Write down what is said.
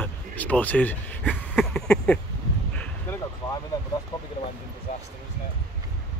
Spotted. I'm gonna go climbing then, but that's probably going to end in disaster, isn't it?